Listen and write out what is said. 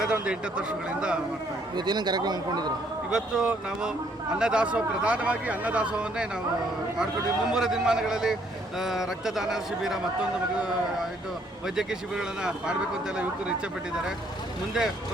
ಕಳೆದ ಒಂದು 8-10 ವರ್ಷಗಳಿಂದ ಮಾಡ್ತಾ ಇದ್ದೀವಿ. ಇವತ್ತೇನೇನು ಕಾರ್ಯಕ್ರಮ ಹಮ್ಮಿಕೊಂಡಿದ್ರು? ಇವತ್ತು ನಾವು ಅನ್ನದಾಸೋಹ, ಪ್ರಧಾನವಾಗಿ ಅನ್ನದಾಸೋಹವನ್ನೇ ನಾವು ಮಾಡ್ಕೊಂಡಿದ್ದೀವಿ. ಮುಂಬರುವ ದಿನಮಾನಗಳಲ್ಲಿ ರಕ್ತದಾನ ಶಿಬಿರ, ಮತ್ತೊಂದು ಇದು ವೈದ್ಯಕೀಯ ಶಿಬಿರಗಳನ್ನು ಮಾಡಬೇಕು ಅಂತೆಲ್ಲ ಯುವಕರು ಇಚ್ಛೆಪಟ್ಟಿದ್ದಾರೆ. ಮುಂದೆ.